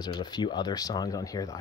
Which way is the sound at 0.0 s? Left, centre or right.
Centre.